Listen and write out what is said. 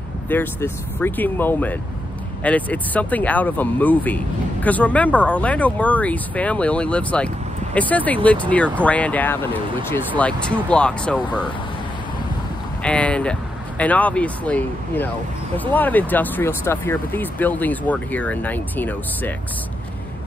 There's this freaking moment, and it's something out of a movie. Because remember, Orlando Murray's family only lives like, it says they lived near Grand Avenue, which is like 2 blocks over. And obviously, you know, there's a lot of industrial stuff here, but these buildings weren't here in 1906.